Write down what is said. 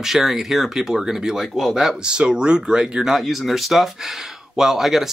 I'm sharing it here and people are going to be like, well, that was so rude, Greg. You're not using their stuff. Well, I got to